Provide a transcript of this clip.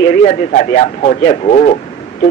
အရိယသစ္စာတရားဖော်ချက်ကို